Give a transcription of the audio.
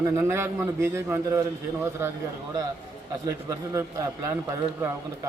నిన్నగాక మన బీజేపీ మంత్రివర్యులు శ్రీనివాసరాజు గారు కూడా అసలు ఎట్టి పరిస్థితుల్లో ప్లాన్ ప్రైవేట్ అవ్వకుండా.